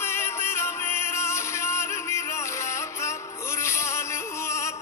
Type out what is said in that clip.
तेरा मेरा प्यार निराला था, कुर्बान हुआ।